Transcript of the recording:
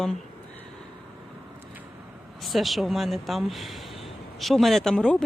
Вам все, що в мене там робиться.